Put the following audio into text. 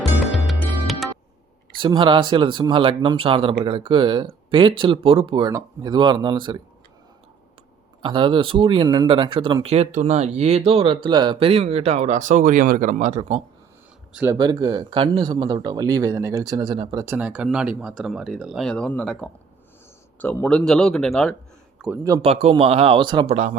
சிம்ம ராசி அல்லது சிம்ம லக்னம் சார்ந்த நபர்களுக்கு பேச்சில் பொறுப்பு வேணும், எதுவாக இருந்தாலும் சரி. அதாவது சூரியன் நின்ற நட்சத்திரம் கேத்துன்னா ஏதோ ஒரு இடத்துல பெரியவங்ககிட்ட ஒரு அசௌகரியம் இருக்கிற மாதிரி இருக்கும். சில பேருக்கு கண்ணு சம்மந்தப்பட்ட வலி வேதனைகள், சின்ன சின்ன பிரச்சனை, கண்ணாடி மாற்றுற மாதிரி இதெல்லாம் ஏதோ ஒன்று நடக்கும். ஸோ முடிஞ்ச அளவுக்கு இன்றைய நாள் கொஞ்சம் பக்குவமாக அவசரப்படாமல்.